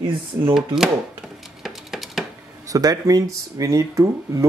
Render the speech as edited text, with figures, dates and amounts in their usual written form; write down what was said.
is not locked. So that means we need to